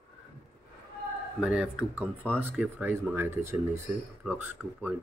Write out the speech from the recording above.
मैंने F2 कंफास के fries मंगाए थे चेन्नई से, अप्रॉक्स 2.